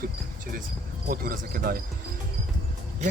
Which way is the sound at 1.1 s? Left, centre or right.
Right.